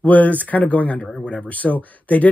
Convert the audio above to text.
was kind of going under or whatever. So they didn't